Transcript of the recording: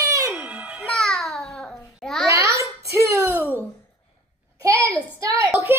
win! No. Round 2. Okay, let's start. Okay.